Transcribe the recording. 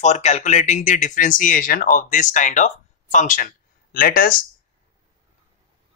For calculating the differentiation of this kind of function. Let us